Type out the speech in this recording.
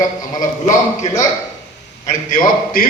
आम्हाला गुलाम केलं आणि तेव्हा ते.